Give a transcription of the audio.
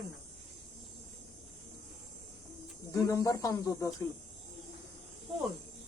2 নম্বর পানযোদ্ধা ছিল। কই?